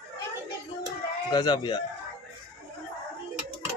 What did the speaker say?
गजब यार।